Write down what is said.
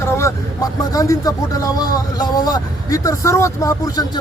करावं, महात्मा गांधींचा फोटो लावावा, इतर सर्वच महापुरुषांचे.